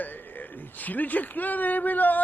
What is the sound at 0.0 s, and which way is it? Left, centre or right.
Speech, left.